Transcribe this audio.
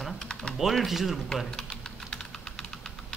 그럼 뭘 기준으로 묶어야 돼?